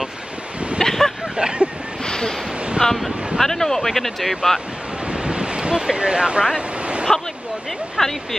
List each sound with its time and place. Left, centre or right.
0.8 s a sound: centre
1.3 s vehicle: right
2.0 s a sound: left
2.8 s speech: centre
5.0 s waves: right
7.1 s speech: centre